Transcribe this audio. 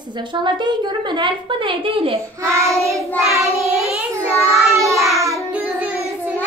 Sizə uşaqlar, deyin görün mənə əlifba nəyə deyilir? Hərfləri sırayla düzülsünə.